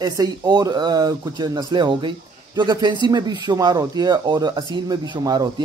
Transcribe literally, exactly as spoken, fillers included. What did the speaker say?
ऐसे ही और आ, कुछ नस्लें हो गई जो कि फैंसी में भी शुमार होती है और असील में भी शुमार होती है।